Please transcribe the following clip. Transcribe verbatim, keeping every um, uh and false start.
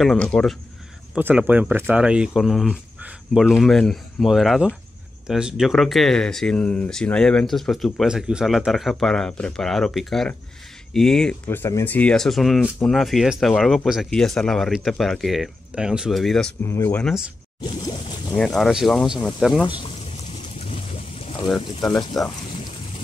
A lo mejor pues te la pueden prestar ahí con un volumen moderado. Entonces yo creo que si, si no hay eventos, pues tú puedes aquí usar la tarja para preparar o picar. Y pues también si haces un, una fiesta o algo, pues aquí ya está la barrita para que hagan sus bebidas muy buenas. Bien, ahora sí vamos a meternos a ver qué tal está.